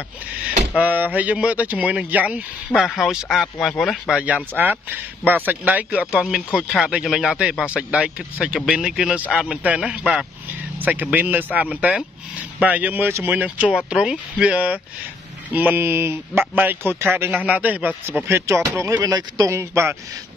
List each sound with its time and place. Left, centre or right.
0.5 s speech: right
2.7 s speech: centre
3.6 s speech: centre
4.1 s speech: right
5.9 s speech: centre
7.7 s speech: centre
10.8 s speech: right
15.5 s speech: right
17.4 s speech: right
18.2 s speech: right
18.9 s speech: right
19.5 s speech: right